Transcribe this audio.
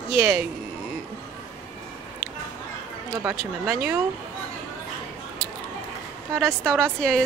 Yeyu. Zobaczymy menu. Ta restauracja